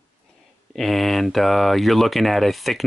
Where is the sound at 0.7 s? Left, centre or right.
Centre.